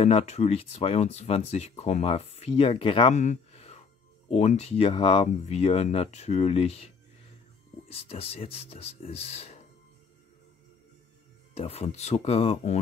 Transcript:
Natürlich 22,4 Gramm. Und hier haben wir natürlich, wo ist das jetzt? Das ist davon Zucker.